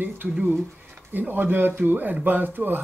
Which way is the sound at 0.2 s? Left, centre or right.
Right.